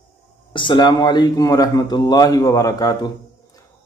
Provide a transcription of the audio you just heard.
अस्सलामु अलैकुम वरहमतुल्लाहि वबरकातुह।